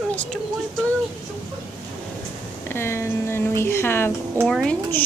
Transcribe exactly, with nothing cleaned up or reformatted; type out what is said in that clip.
Mister Boy Blue. And then we have orange.